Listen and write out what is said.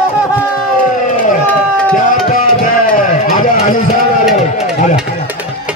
क्या बात है। आजा हाजी साहब, आजा आजा।